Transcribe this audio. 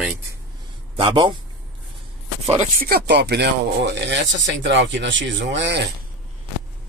Tá bom? Fora que fica top, né? Essa central aqui na X1 é.